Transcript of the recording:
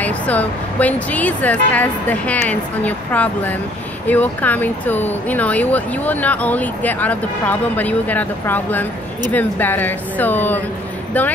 So when Jesus has the hands on your problem, it will come into, you know, you will not only get out of the problem, but you will get out of the problem even better. So don't.